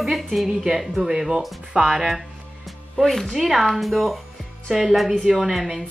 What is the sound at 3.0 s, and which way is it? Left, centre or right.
Speech, centre.